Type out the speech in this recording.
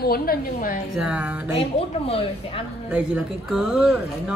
Muốn đâu nhưng mà ra đây, em út nó mời phải ăn. Đây chỉ là cái cớ để nó.